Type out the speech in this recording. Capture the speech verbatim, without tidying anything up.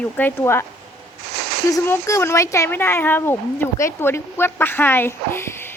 อยู่ใกล้ตัว คือ Smoker มันไว้ใจไม่ได้ครับผม อยู่ใกล้ตัวนี่กูก็ตาย